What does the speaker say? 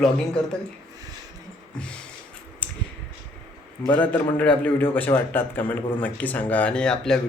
Blogging करता का? बरं, तर मंडळी, आपले व्हिडिओ कसे वाटतात कमेंट करून नक्की सांगा आणि आपल्या.